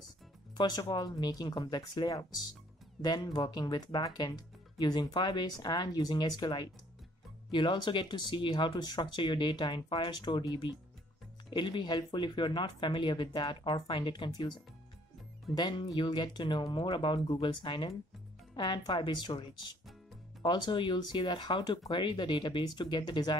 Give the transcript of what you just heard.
First of all, making complex layouts, then working with backend using Firebase and using SQLite. You'll also get to see how to structure your data in FireStoreDB. It'll be helpful if you're not familiar with that or find it confusing. Then you'll get to know more about Google Sign-In and Firebase Storage. Also, you'll see that how to query the database to get the desired